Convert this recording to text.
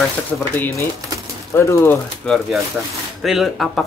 Kresek seperti ini. Aduh, luar biasa. Real apa?